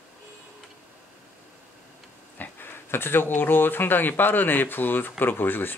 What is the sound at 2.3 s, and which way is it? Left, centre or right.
Speech, left.